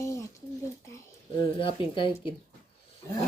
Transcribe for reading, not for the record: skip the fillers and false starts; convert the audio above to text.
อยากกินปิ้งไก่ เออเอาปิ้งไก่กิน.